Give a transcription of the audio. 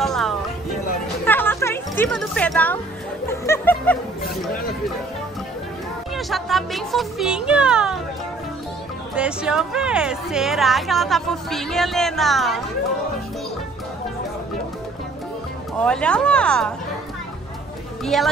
Olha lá, ó. Ela tá em cima do pedal. Já tá bem fofinha. Deixa eu ver. Será que ela tá fofinha, Helena? Olha lá. E ela